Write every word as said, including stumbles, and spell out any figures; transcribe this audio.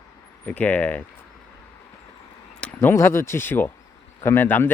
이렇게 농사도 지시고 그러면 남들.